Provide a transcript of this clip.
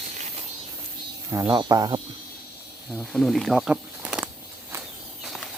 หาเลาะป่าครับ ขนุนอีกดอกครับ